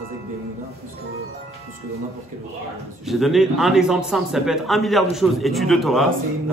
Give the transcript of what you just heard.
Plus que dans n'importe quel autre. J'ai donné un exemple simple, ça peut être un milliard de choses. Étude de Torah.